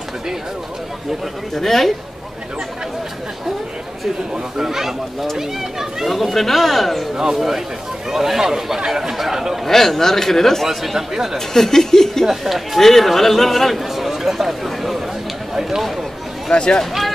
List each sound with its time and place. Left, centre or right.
1.5 s speech: centre
4.6 s speech: centre
6.0 s a man's voice: centre
7.3 s speech: centre
9.7 s speech: centre
10.6 s speech: centre
11.3 s speech: centre
12.3 s a man's voice: centre
12.7 s a man's voice: centre
15.8 s run: centre
16.5 s speech: left